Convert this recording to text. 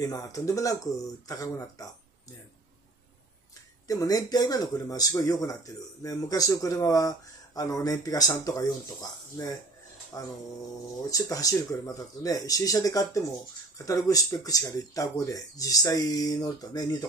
今、とんでもなく高くなった。ね。でも燃費は今の車はすごい良くなってる。ね、昔の車は、燃費が3とか4とか、ね。ちょっと走る車だとね、新車で買ってもカタログスペック値がリッター5で、実際乗るとね、2と